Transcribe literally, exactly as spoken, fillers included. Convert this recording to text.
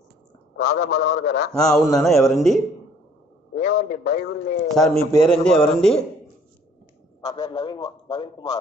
రాధా మనోహర్ గారా? అవును నాన్న, ఎవరండి? ఏమండి బైబిల్ని? సార్ మీ పేరండి, ఎవరండి? నా పేరు నవీన్ నవీన్ కుమార్.